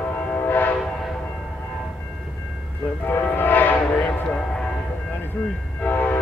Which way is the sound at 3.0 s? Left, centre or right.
Left.